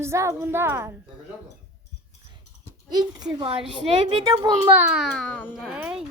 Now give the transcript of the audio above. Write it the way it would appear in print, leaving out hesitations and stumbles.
Bundan. İlk siparişle bir de bundan.